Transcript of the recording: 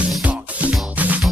(no speech)